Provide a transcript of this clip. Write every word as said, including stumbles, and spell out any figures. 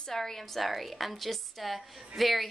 Sorry, I'm sorry. I'm just uh, very